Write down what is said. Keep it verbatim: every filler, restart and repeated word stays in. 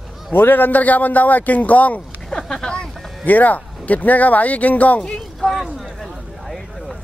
वो देख अंदर क्या बंदा हुआ है, किंग कॉन्ग। घेरा कितने का भाई किंग कॉन्ग?